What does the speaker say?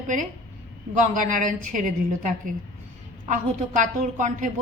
পেরে গঙ্গানারায়ণ ছেড়ে দিল তাকে। আহত কাতর কণ্ঠে।